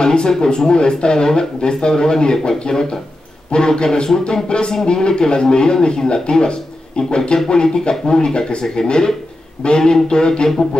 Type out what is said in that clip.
El consumo de esta droga ni de cualquier otra, por lo que resulta imprescindible que las medidas legislativas y cualquier política pública que se genere velen todo tiempo por